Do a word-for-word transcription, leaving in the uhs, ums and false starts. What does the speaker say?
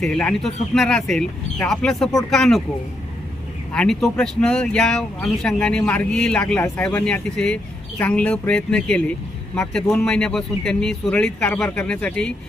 असेल आणि तो सुटणार असेल तर आपला सपोर्ट का नको? आणि तो प्रश्न या अनुषंगाने मार्गी लागला. साहेबांनी अतिशय चांगलं प्रयत्न केले. मागच्या दोन महिन्यापासून त्यांनी सुरळीत कारभार करण्यासाठी.